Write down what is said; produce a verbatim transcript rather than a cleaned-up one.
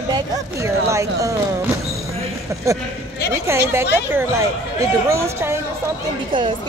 Back up here, like, um, we came back up here, like, did the rules change or something? Because